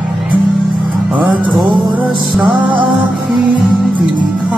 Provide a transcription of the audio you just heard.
At oras na aking.